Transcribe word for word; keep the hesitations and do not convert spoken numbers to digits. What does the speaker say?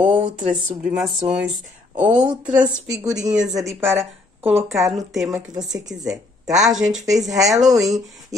Outras sublimações, outras figurinhas ali para colocar no tema que você quiser, tá? A gente fez Halloween.